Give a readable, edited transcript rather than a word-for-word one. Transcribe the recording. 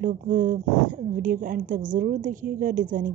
लोग वीडियो को एंड तक ज़रूर देखिएगा। डिज़ाइनिंग।